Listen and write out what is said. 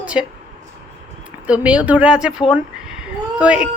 তো মেয়েও ধরে আছে ফোন। তো।